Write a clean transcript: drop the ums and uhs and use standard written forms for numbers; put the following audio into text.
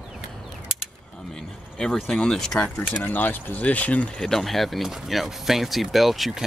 I mean, everything on this tractor is in a nice position. It don't have any, you know, fancy belts you